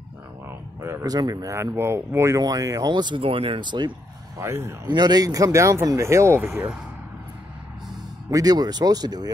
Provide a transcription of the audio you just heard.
Oh, well, whatever. He's gonna be mad. Well, you don't want any homeless to go in there and sleep. I know. You know, they can come down from the hill over here. We did what we were supposed to do.